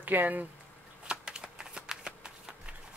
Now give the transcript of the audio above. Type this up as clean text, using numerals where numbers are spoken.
Freaking.